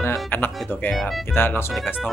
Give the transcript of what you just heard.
Enak gitu, kayak kita langsung dikasih tahu.